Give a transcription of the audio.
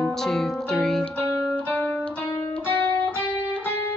2, 3.